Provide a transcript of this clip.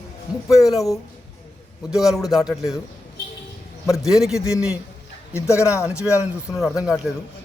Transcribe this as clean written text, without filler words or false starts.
30,000 ఉద్యోగాలు కూడా దాటట్లేదు. మరి దేనికి దీన్ని ఇంతగా అణిచివేయాలని చూస్తున్నారో అర్థం కావట్లేదు.